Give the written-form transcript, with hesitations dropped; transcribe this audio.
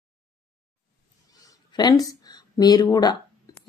Friends, మీరు కూడా.